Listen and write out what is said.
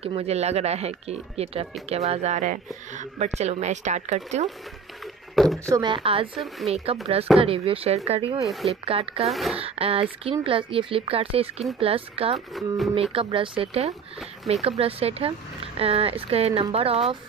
कि मुझे लग रहा है कि ये ट्रैफिक की आवाज़ आ रहा है, बट चलो मैं स्टार्ट करती हूँ। मैं आज मेकअप ब्रश का रिव्यू शेयर कर रही हूँ। ये फ़्लिपकार्ट का स्किन प्लस, ये फ़्लिपकार्ट से स्किन प्लस का makeup brush set है। इसके नंबर ऑफ